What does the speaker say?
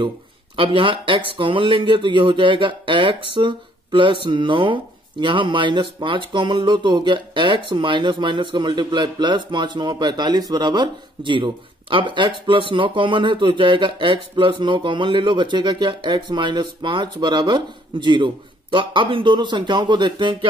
अब यहाँ x common लेंगे तो यह हो जाएगा x plus 9, यहाँ माइनस 5 कॉमन लो तो हो गया x minus minus का मल्टीप्लाई प्लस 5 9 45 बराबर 0। अब x plus 9 common है तो हो जाएगा x plus 9 common ले लो, बचेगा क्या x minus 5 बराबर 0। तो अब इन दोनों संख्याओं को देखते हैं क्या।